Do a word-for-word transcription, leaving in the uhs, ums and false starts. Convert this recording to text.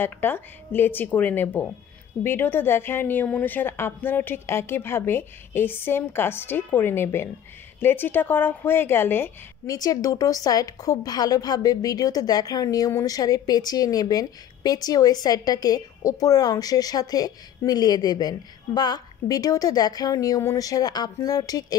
একটা লেচি করে নেব। ভিডিওতে দেখার নিয়ম অনুসারে আপনারাও ঠিক একইভাবে এই সেম কাজটি করে নেবেন। লেচিটা করা হয়ে গেলে নিচের দুটো সাইড খুব ভালোভাবে ভিডিওতে দেখানোর নিয়ম অনুসারে পেঁচিয়ে নেবেন। পেঁচিয়ে ওই সাইডটাকে উপরের অংশের সাথে মিলিয়ে দেবেন বা ভিডিওতে দেখানোর নিয়ম অনুসারে আপনারাও ঠিক।